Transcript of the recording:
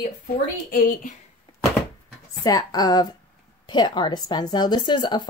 48 set of Pitt Artist Pens. Now this is a